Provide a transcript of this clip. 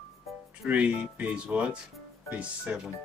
3 base what? Base 7.